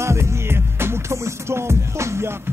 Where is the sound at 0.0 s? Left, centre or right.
Right.